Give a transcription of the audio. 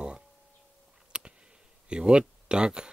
И вот так.